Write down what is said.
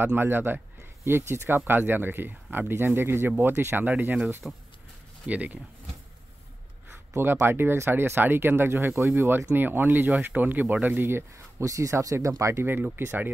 बाद माल जाता है। ये एक चीज़ का आप खास ध्यान रखिए। आप डिज़ाइन देख लीजिए, बहुत ही शानदार डिज़ाइन है दोस्तों। ये देखिए पूरा पार्टी वेयर साड़ी है। साड़ी के अंदर जो है कोई भी वर्क नहीं है, ओनली जो है स्टोन की बॉर्डर दी गई है। उसी हिसाब से एकदम party wear look की साड़ी है।